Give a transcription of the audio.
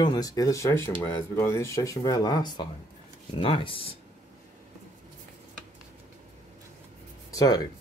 On this illustration rares, we got an illustration rare last time. Nice. So,